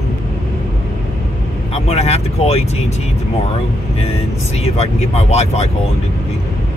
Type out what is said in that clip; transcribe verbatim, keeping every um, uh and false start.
I'm gonna have to call A T and T tomorrow and see if I can get my Wi-Fi calling to be.